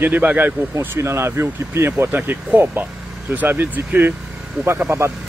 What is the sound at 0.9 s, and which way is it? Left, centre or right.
Speech, right.